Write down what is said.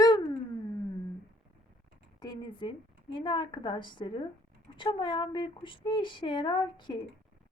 Güm! Deniz'in yeni arkadaşları "Uçamayan bir kuş ne işe yarar ki?"